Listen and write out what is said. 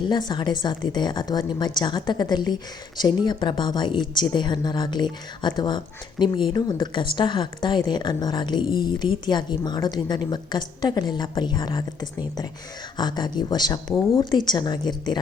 ಎಲ್ಲ ಸಾಡೆ ಸಾತಿದೆ ಅಥವಾ ನಿಮ್ಮ ಜಾತಕದಲ್ಲಿ ಶನಿಯ ಪ್ರಭಾವ ಹೆಚ್ಚಿದೆ ಅನ್ನೋರಾಗಲಿ, ಅಥವಾ ನಿಮಗೇನೋ ಒಂದು ಕಷ್ಟ ಆಗ್ತಾ ಇದೆ ಅನ್ನೋರಾಗಲಿ, ಈ ರೀತಿಯಾಗಿ ಮಾಡೋದ್ರಿಂದ ನಿಮ್ಮ ಕಷ್ಟಗಳೆಲ್ಲ ಪರಿಹಾರ ಆಗುತ್ತೆ ಸ್ನೇಹಿತರೆ. ಹಾಗಾಗಿ ವರ್ಷ ಪೂರ್ತಿ ಚೆನ್ನಾಗಿರ್ತೀರ.